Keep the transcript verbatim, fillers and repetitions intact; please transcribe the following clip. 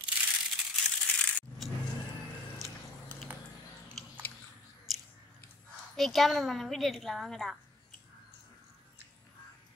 ஏய் cameraman, video எடுக்கலாம் வாங்கடா.